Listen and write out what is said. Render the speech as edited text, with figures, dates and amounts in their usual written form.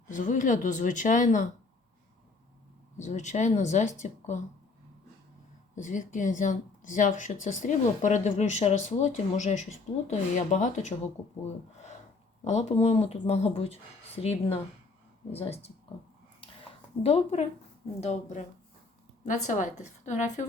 З вигляду звичайна застібка. Звідки він взяв, що це срібло? Передивлюсь ще раз в лоті, може, я щось плутаю, я багато чого купую. Але, по-моєму, тут мала бути срібна застібка. Добре, добре. Надсилайте фотографію.